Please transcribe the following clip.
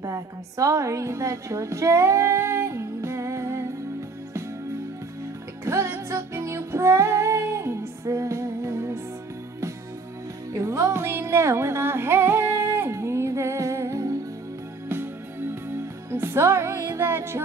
Back. I'm sorry that you're jaded. I could have taken you places. You're lonely now and I hate it. I'm sorry that you're